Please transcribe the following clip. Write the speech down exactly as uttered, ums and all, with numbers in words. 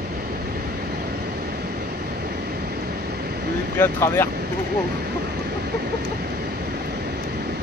Je l'ai pris à travers.